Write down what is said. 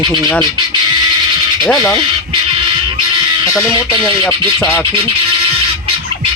Hingal. Kaya lang, nakalimutan niyang i-update sa akin.